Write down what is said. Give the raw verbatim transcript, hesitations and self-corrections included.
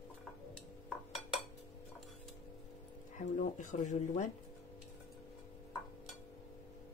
حاولوا يخرجوا اللوان.